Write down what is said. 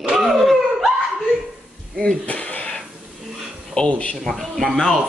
Oh shit, my mouth.